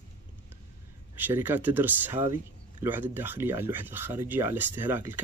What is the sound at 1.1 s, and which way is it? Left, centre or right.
Speech, centre.